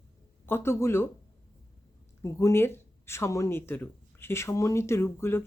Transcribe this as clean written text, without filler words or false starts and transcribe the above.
কতগুলো গুণের সমন্বিত রূপ। সেই সমন্বিত রূপগুলো।